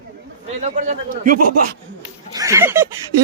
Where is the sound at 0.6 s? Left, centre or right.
Right.